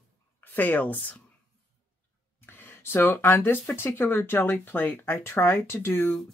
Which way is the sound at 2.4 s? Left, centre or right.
Left.